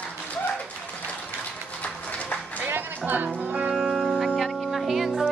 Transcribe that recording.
Are you not gonna clap? I gotta keep my hands